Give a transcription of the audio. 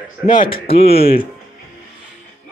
Not good.